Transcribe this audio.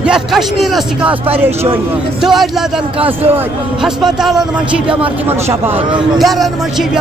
یتھ کشمیٖرس تہِ کانٛہہ پریشٲنی، دٲدۍ لدن کانٛہہ دٲدۍ، ہسپتالن منٛز چھِ بٮ۪مار تِمن شفا، گرن منٛز چھِ۔